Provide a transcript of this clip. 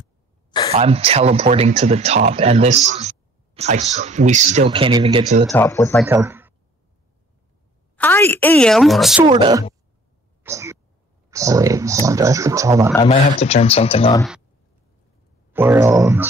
I'm teleporting to the top, and this... We still can't even get to the top with my teleport. I am, sorta. Oh, wait, hold on. Do I have to, hold on. I might have to turn something on. World.